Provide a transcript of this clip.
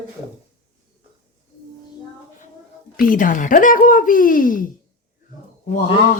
বেদানাটা দেখো বাপি, ওয়াহ।